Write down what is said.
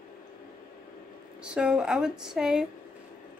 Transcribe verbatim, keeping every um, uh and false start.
So I would say